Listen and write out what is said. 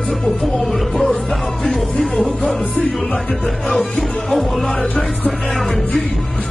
To perform with a bird's eye view of people who come to see you like at the LQ. Owe a lot of thanks to Aaron D.